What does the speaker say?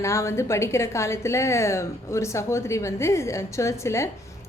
நான் வந்து படிக்கிற காலத்தில் ஒரு சகோதரி வந்து சர்ச்சில்